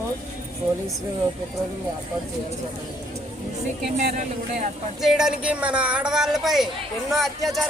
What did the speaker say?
పోలీసులు పెట్రోలింగ్ ఏర్పాటు చేయాలి సార్. సీసీ కెమెరాలు కూడా ఏర్పాటు చేయడానికి మన ఆడవాళ్ళపై ఎన్నో అత్యాచారాలు.